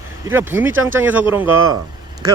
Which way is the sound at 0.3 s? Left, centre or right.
Centre.